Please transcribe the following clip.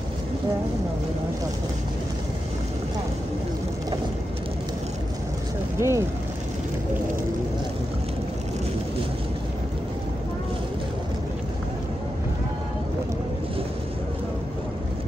Yeah, I know. Be.